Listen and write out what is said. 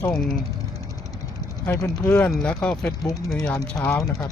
ส่ง ให้เพื่อนๆ และก็ Facebook ในยามเช้านะครับ